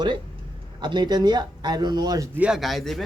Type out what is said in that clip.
করে আপনি এটা নিয়ে আয়রন ওয়াশ দিয়ে গায়ে দেবেন।